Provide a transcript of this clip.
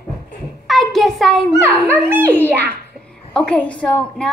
I guess I win. Mamma mia! Okay, so now.